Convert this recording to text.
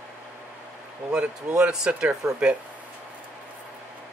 We'll let it sit there for a bit.